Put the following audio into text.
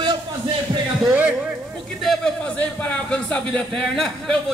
Eu fazer, pregador? O que devo eu fazer para alcançar a vida eterna? Eu vou